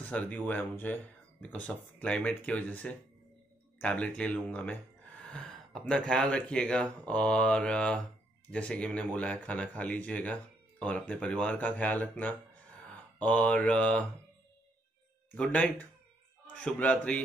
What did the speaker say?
सर्दी हुआ है मुझे because of climate की वजह से। टैबलेट ले लूँगा मैं। अपना ख्याल रखिएगा और जैसे कि मैंने बोला है खाना खा लीजिएगा और अपने परिवार का ख्याल रखना। और गुड नाइट, शुभ रात्रि।